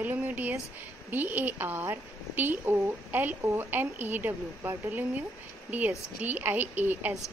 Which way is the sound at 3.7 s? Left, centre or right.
Right.